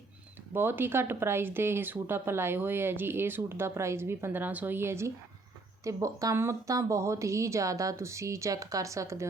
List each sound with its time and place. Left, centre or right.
0.5 s speech: right
5.8 s a woman's voice: right